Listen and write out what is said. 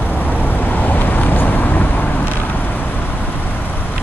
(no speech)